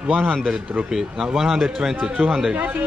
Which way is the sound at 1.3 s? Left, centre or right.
Centre.